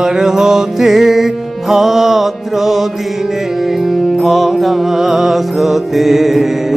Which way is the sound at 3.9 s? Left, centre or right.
Centre.